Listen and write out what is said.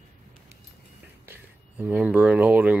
I remember unholding